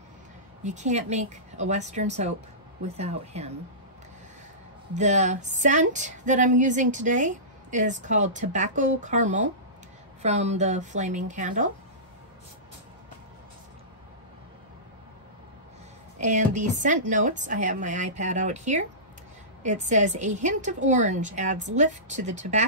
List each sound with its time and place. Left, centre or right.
0.7 s speech: centre
4.9 s speech: centre
16.2 s speech: centre